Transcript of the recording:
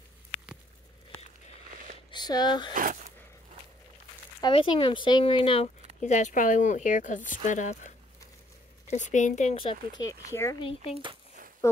So, everything I'm saying right now, you guys probably won't hear because it's sped up. And speeding things up, you can't hear anything. But